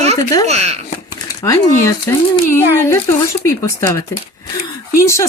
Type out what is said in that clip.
Да? А ні, це ні, не для того, щоб її поставити. Інша.